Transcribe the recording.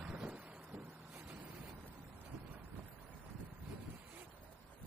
(no speech)